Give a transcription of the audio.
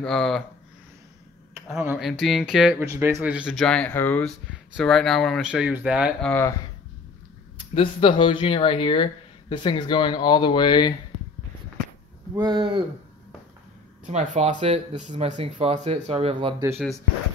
I don't know, emptying kit, which is basically just a giant hose. So right now what I'm going to show you is that. This is the hose unit right here. This thing is going all the way, whoa, to my faucet. This is my sink faucet. Sorry, we have a lot of dishes.